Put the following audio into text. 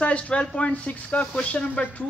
Exercise 12.6 का question number 2।